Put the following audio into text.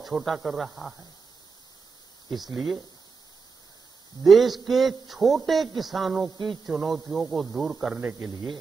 छोटा कर रहा है। इसलिए देश के छोटे किसानों की चुनौतियों को दूर करने के लिए।